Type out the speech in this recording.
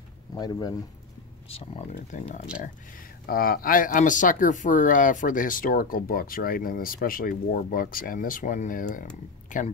Might have been some other thing on there. I'm a sucker for the historical books, right? And especially war books. And this one, Ken.